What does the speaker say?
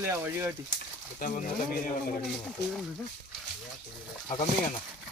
വഴികാട്ടി. ആ കമ്പി.